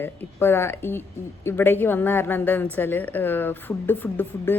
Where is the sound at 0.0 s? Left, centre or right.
Centre.